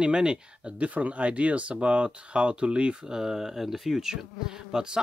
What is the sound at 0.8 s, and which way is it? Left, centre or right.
Speech, right.